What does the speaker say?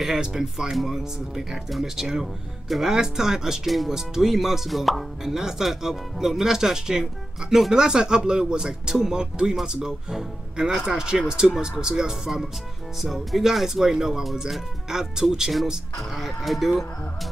It has been 5 months since I've been active on this channel. The last time I streamed was 3 months ago, and last time I uploaded was like 2 months, 3 months ago, and last time I streamed was 2 months ago, so that was 5 months. So you guys already know where I was at. I have two channels. I do.